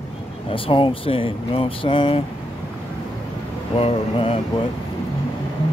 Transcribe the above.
That's home scene, you know what I'm saying? Word, man, but.